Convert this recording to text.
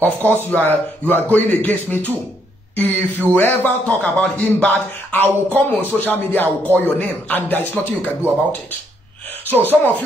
Of course, you are going against me too. If you ever talk about him bad, I will come on social media, I will call your name, and there is nothing you can do about it. So some of you